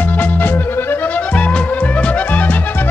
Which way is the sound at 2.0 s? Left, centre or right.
Left.